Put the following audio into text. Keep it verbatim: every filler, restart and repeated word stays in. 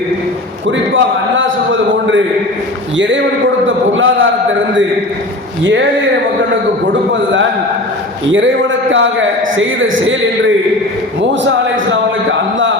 குறிப்பாக அல்லாஹ் சொல்வது போன்று இறைவன் கொடுத்த பொருளாதாரத்திலிருந்து ஏழை மக்களுக்கு கொடுப்பதுதான் இறைவனுக்காக செய்த செயல் என்று மூசா அலைஹிஸ்ஸலாம் அவர்களுக்கு அல்லாஹ்.